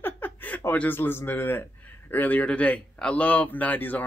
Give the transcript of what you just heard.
I was just listening to that earlier today. I love 90s R.